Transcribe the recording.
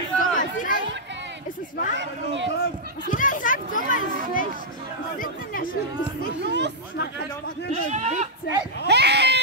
Sommer ist schlecht. Ist es wahr? Jeder sagt, Sommer ist schlecht. Ich sitze in der Schule, ich sitze, ich mach keinen Sport, ich schwitze.